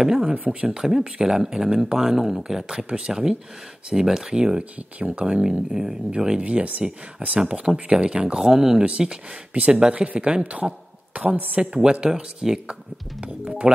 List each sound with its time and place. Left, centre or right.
0.0 s speech: centre
4.9 s a woman's voice: right
5.2 s speech: right
8.4 s speech: centre
10.4 s a woman's voice: right
11.7 s speech: right